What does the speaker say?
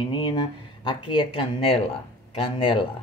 Menina, aqui é canela, canela.